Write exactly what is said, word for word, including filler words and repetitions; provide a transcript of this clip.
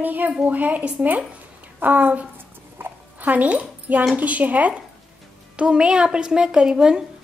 है वो है इसमें आ, हनी यानी कि शहद। तो मैं यहाँ पर इसमें करीबन।